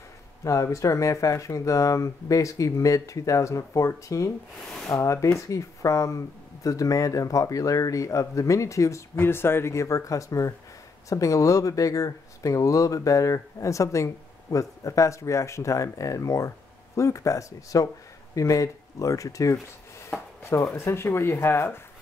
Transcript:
We started manufacturing them basically mid-2014. Basically from the demand and popularity of the Minitubes, we decided to give our customer something a little bit bigger, something a little bit better, and something with a faster reaction time and more fluid capacity. So we made larger tubes. So essentially what you have